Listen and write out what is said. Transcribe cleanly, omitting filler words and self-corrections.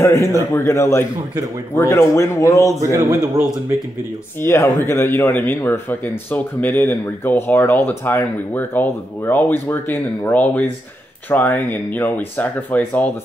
I mean? Like we're gonna like We're gonna win. We're gonna win worlds. We're gonna win the worlds in making videos. Yeah, we're gonna, you know what I mean? We're fucking so committed and we go hard all the time. We work we're always working and we're always trying, and you know, we sacrifice all the